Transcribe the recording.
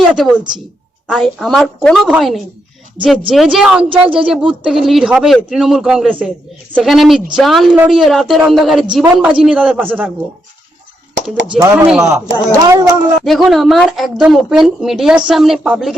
মিডিয়াতে বলছি, তাই আমার কোনো ভয় নেই যে যে যে অঞ্চল যে যে বুথ থেকে লিড হবে তৃণমূল কংগ্রেসের, সেখানে আমি জান লড়িয়ে রাতের অন্ধকারে জীবন বাজি নিয়ে তাদের পাশে থাকবো। কিন্তু যেখানে দেখুন, আমার একদম ওপেন মিডিয়ার সামনে, পাবলিক।